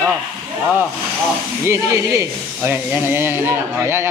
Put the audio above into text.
Oh. Sige, sige, sige. Oh, yan, yan, yan, yan, yan. Oh, yan, yan.